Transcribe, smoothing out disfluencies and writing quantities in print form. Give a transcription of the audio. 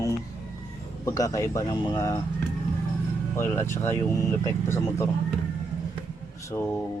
Pagkakaiba ng mga oil at saka yung epekto sa motor. So